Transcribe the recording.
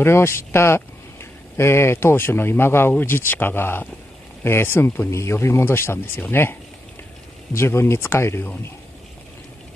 それを知った、当主の今川氏親が、駿府に呼び戻したんですよね。自分に仕えるように。